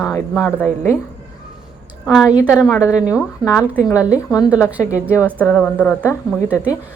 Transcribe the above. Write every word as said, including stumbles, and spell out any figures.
ಇದು ಮಾಡ್ದೆ ಇಲ್ಲಿ. ಈ ಥರ ಮಾಡಿದ್ರೆ ನೀವು ನಾಲ್ಕು ತಿಂಗಳಲ್ಲಿ ಒಂದು ಲಕ್ಷ ಗೆಜ್ಜೆ ವಸ್ತ್ರದ ಒಂದು ವ್ರತ ಮುಗಿತೈತಿ.